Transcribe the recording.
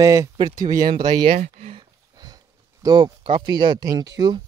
मैं पृथ्वी भैया ने बताई है, तो काफ़ी ज़्यादा thank you.